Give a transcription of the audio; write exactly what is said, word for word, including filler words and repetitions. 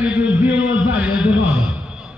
De Vila Velha de Ródão.